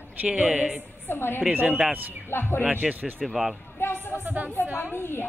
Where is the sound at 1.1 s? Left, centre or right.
Left.